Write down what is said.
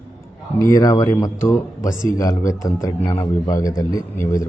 ನೀರಾವರಿ ಮತ್ತು ಬಸಿಗಾಲುವೆ ತಂತ್ರಜ್ಞಾನ ವಿಭಾಗದಲ್ಲಿ ನೀವು ಇದ್ರ.